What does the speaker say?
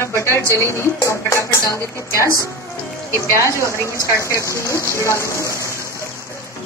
Butter जले नहीं तो हम फटाफट डाल देते हैं प्याज। ये प्याज और हरी मिर्च काट के रखी हुई है, ये डाल देते हैं।